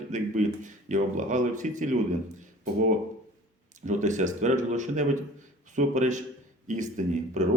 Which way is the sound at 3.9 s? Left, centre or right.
Right.